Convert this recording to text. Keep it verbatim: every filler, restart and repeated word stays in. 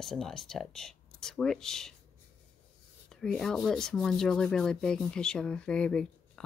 That's a nice touch. Switch. Three outlets, and one's really, really big in case you have a very big